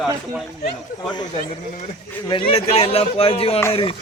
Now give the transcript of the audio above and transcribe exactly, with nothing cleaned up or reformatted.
வெள்ளத்துல எல்லாம் போச்சு ஓனரு.